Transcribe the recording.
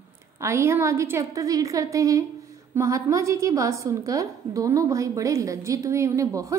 आइए हम आगे चैप्टर रीड करते हैं। महात्मा जी की बात सुनकर दोनों भाई बड़े लज्जित हुए, उन्हें बहुत।